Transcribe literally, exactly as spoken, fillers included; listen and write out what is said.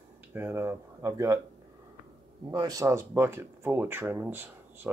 And uh, I've got a nice sized bucket full of trimmings. So.